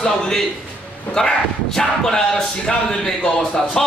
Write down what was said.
उसले कराचाप बनाएर शिकार गरिरहेको अवस्था छ।